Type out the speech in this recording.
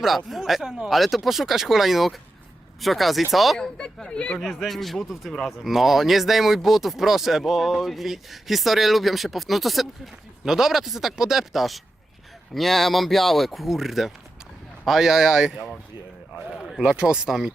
Dobra, ej, ale to poszukasz hulajnóg. Przy okazji, co? Tylko nie zdejmuj butów tym razem. No, nie zdejmuj butów, proszę, bo historie lubią się powtórzyć. No to se... No dobra, to se tak podeptasz. Nie, ja mam białe, kurde. Ajajaj, Ja mam DNA. laczosta mi.